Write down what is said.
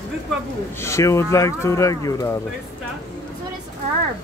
Zwykła bułka. She would like to regular. To jest ta? This one is herb.